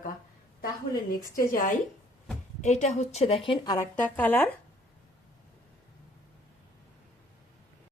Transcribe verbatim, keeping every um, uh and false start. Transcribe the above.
তাহলে নেক্সটে যাই। এটা হচ্ছে দেখেন আর একটা কালার।